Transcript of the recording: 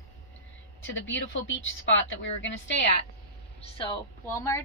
To the beautiful beach spot that we were going to stay at. So Walmart.